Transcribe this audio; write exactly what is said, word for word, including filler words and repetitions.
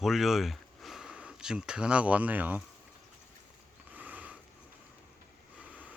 월요일 지금 퇴근하고 왔네요.